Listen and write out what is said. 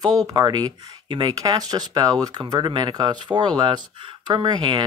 Full party, you may cast a spell with converted mana cost 4 or less from your hand.